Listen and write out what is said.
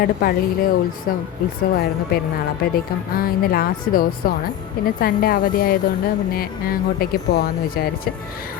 പള്ളിയിൽ ഉത്സവമായിരുന്നു പെരുന്നാൾ. അപ്പോഴത്തേക്കും ഇന്ന് ലാസ്റ്റ് ദിവസമാണ്. പിന്നെ സൺഡേ അവധി ആയതുകൊണ്ട് പിന്നെ അങ്ങോട്ടേക്ക് പോകാമെന്ന് വിചാരിച്ച്.